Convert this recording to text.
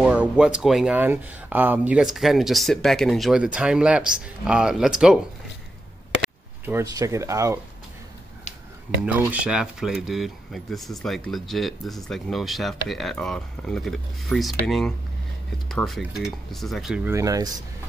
Or what's going on. You guys kind of just sit back and enjoy the time lapse. Let's go. George, check it out. No shaft play, dude. Like, this is like legit. This is like no shaft play at all. And look at it, free spinning. It's perfect, dude. This is actually really nice.